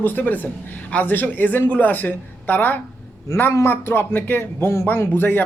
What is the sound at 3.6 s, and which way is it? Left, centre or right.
A man's voice, left.